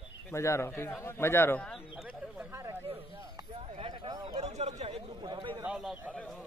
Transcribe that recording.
मैं जा रहा हूँ, ठीक है, मैं जा रहा हूँ।